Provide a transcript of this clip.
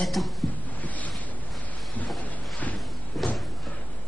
J'attends.